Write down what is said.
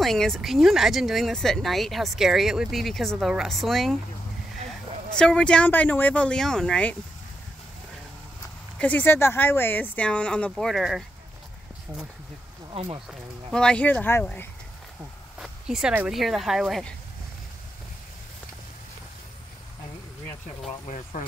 Can you imagine doing this at night? How scary it would be because of the rustling? So we're down by Nuevo Leon, right? Because he said the highway is down on the border. We're almost there, yeah. Well, I hear the highway. He said I would hear the highway. We have to have a lot further.